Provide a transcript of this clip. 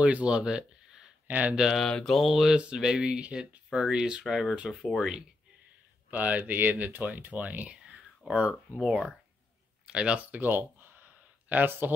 Always love it. And goal is to maybe hit 30 subscribers or 40 by the end of 2020 or more. Like, that's the goal. That's the whole.